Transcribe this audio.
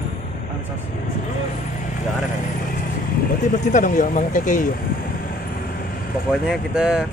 Pansos. Nggak ada kayaknya. Berarti bercinta dong ya sama KKI ya? Pokoknya kita.